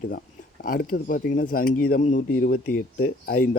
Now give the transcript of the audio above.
தான். அடுத்தது பார்த்திங்கன்னா சங்கீதம் 128:5.